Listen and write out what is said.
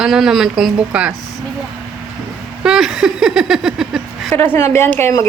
Ano naman kung bukas? Pero sinabihan kayo mag